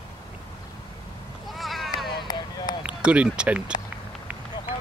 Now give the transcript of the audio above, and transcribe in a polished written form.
Good intent.